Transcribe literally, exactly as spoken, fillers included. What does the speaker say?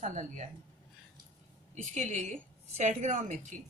मसाला लिया है। इसके लिए ये साठ ग्राम मेथी।